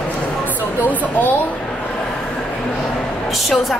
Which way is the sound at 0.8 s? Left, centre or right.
Left.